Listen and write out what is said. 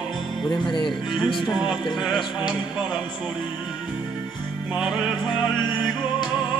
오랜만에 성실한 음악 들으니까 좋네요. 밤바람 소리 말을 달리고.